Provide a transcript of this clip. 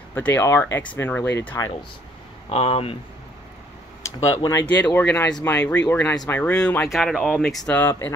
But they are X-Men related titles. But when I did reorganize my room, I got it all mixed up, and